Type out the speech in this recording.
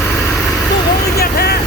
ตู้ของเหยียบแท้